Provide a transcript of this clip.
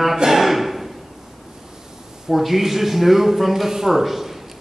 Not believe. For Jesus knew from the first.